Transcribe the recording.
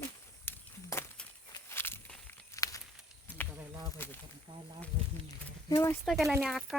करायला पाहिजे, कारण काय लाज वाटत नाही. मी मस्त केला आणि आका.